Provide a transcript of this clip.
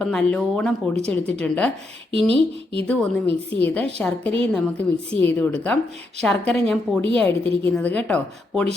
അപ്പം നല്ലോണം പൊടിച്ചെടുത്തിട്ടുണ്ട്. ഇനി ഇതും ഒന്ന് മിക്സ് ചെയ്ത് ശർക്കരയും നമുക്ക് മിക്സ് ചെയ്ത് കൊടുക്കാം. ശർക്കര ഞാൻ പൊടിയാണ് എടുത്തിരിക്കുന്നത് കേട്ടോ. പൊടി.